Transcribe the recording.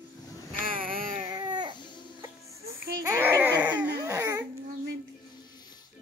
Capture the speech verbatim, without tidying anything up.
Okay, I think that's enough for the moment.